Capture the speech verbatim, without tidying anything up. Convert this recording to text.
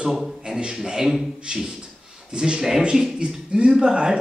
So eine Schleimschicht. Diese Schleimschicht ist überall.